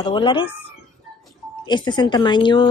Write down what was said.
Dólares. Este es en tamaño